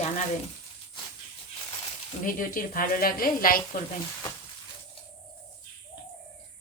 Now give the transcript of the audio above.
জানাবেন। ভিডিওটি ভালো লাগলে লাইক করবেন।